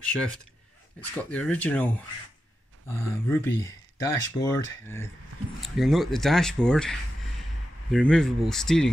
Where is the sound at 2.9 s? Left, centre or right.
Centre.